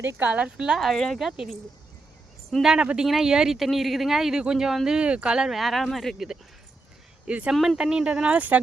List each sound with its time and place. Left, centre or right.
0.2 s speech: right
0.5 s speech: centre
0.9 s speech: centre
1.2 s speech: centre
2.6 s speech: centre
4.9 s speech: right
5.5 s speech: centre
7.3 s speech: right